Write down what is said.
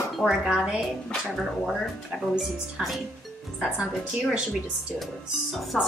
or agave, whichever or, but I've always used honey. Does that sound good to you, or should we just do it with salt?